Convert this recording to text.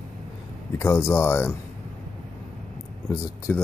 Because it was to